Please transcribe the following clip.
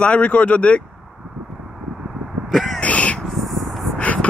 I record your dick?